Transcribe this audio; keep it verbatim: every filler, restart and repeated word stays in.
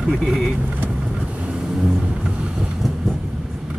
Nih.